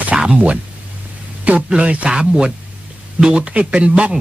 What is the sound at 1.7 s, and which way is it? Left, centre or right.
Speech, right.